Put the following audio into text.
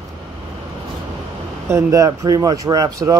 And that pretty much wraps it up.